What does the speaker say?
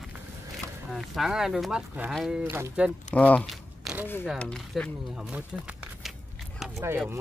Sáng hai đôi mắt, khỏe hai bàn chân. Thế bây giờ chân mình hỏng một chân. Tay hỏng.